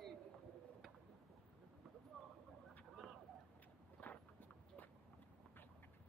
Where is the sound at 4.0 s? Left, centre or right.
Left.